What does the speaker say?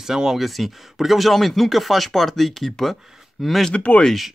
Ou algo assim. Porque ele geralmente nunca faz parte da equipa, mas depois.